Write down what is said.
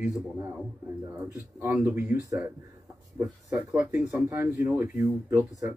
Feasible now, and just on the Wii U set, with set collecting, sometimes, you know, if you built a set